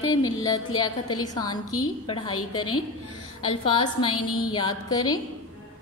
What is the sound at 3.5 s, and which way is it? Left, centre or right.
Speech, centre.